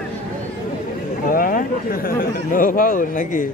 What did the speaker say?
No foul নাকি?